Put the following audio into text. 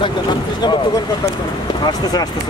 আসতেছে আসতেছে।